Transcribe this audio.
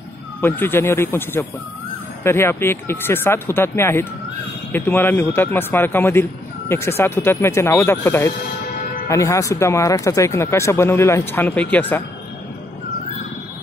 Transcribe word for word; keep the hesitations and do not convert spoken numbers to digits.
पंचवीस जानेवारी एकोणीसशे छप्पन. तर हे आपले एक एकशे सात हुतात्मे आहेत. हे तुम्हाला मी हुतात्मा स्मारकामधील एकशे सात हुतात्म्याचे नावं दाखवत आहेत. आणि हा सुद्धा महाराष्ट्राचा एक नकाशा बनवलेला आहे छानपैकी असा.